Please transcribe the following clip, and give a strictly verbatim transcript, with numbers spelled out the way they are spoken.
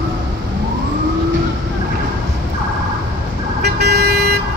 (no speech)